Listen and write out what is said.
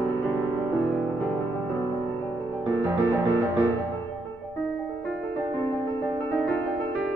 (no speech)